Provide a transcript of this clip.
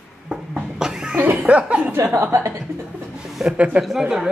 It's not that.